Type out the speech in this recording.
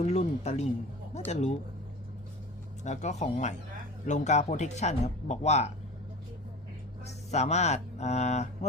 รุ่นตะลิง น่าจะรู้ แล้วก็ของใหม่ลงกา protection ครับ บอกว่า สามารถเมื่อ